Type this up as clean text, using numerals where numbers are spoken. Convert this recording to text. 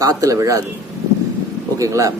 காற்றுல விழாது. ஓகேங்களா?